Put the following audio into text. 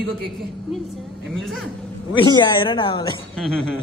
के मिल्छ। ए मिल्छ? उही आएर न आमालाई।